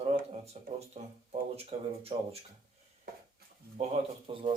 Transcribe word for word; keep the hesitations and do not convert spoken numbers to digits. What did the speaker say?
А це просто палочка-виручалочка. Багато хто з вас.